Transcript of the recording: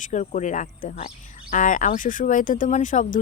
করে রাখতে হয়। আর আমার শ্বশুরবাড়িতে তো মানে সব।